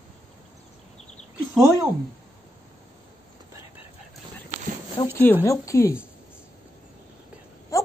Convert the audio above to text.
O que foi, homem? Peraí. É o que, homem? É o quê? É o